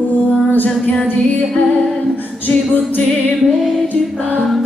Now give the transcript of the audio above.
Angèle qui dit aime, j'ai beau t'aimer du pas.